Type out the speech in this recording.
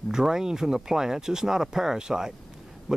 Drain from the plants. It's not a parasite, but